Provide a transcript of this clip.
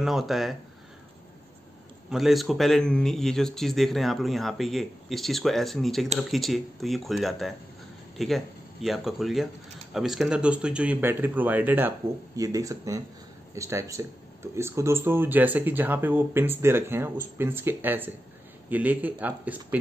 होता है, मतलब इसको पहले ये जो चीज़ देख रहे हैं आप लोग यहाँ पे, ये इस चीज़ को ऐसे नीचे की तरफ खींचिए तो ये खुल जाता है, ठीक है। ये आपका खुल गया। अब इसके अंदर दोस्तों जो ये बैटरी प्रोवाइडेड है आपको, ये देख सकते हैं इस टाइप से। तो इसको दोस्तों जैसे कि जहाँ पे वो पिन्स दे रखे हैं उस पिन्स के ऐसे ये लेके आप इस पिन